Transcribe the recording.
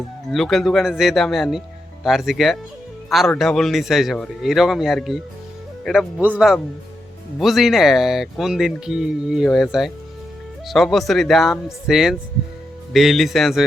Local দোকানে যে দামে আনি তার থেকে আরও ডাবল নিচে এসে পড়ে, এইরকমই আর কি। এটা বুঝি না কোন দিন কি হয়ে যায়। সব বছরই দাম change, daily change হয়ে।